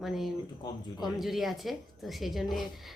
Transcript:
মানে কমজোরি আছে, তো সেই জন্যে।